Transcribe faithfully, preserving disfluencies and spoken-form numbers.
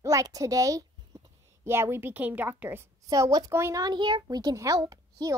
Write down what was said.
Like today, yeah, we became doctors. So what's going on here? We can help, heal.